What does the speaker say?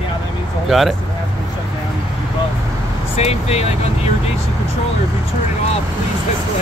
Got it. Same thing like on the irrigation controller. If you turn it off, please.